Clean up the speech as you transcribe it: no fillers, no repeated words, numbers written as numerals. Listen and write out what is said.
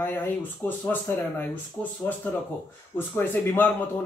है, उसको स्वस्थ रहना है, उसको स्वस्थ रखो, उसको ऐसे बीमार मत होने।